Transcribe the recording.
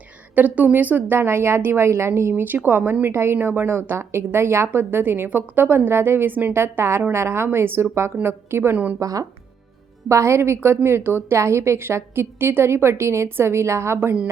तर तुम्हीसुद्धा ना या दिवाळीला नेहमीची कॉमन मिठाई न बनवता एकदा या पद्धतीने फक्त 15 ते 20 मिनिटात तयार होणारा हा म्हैसूर पाक नक्की बनवून पहा. बाहेर विकत मिळतो त्याहीपेक्षा कितीतरी पटीने चवीला हा भन्नाट.